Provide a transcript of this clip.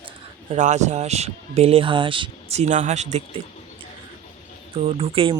রাজহাঁস, বেলে হাঁস, চীনা হাঁস দেখতে। তো ঢুকেই।